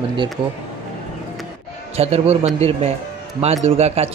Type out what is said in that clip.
मंदिर को। छतरपुर मंदिर में माँ दुर्गा का।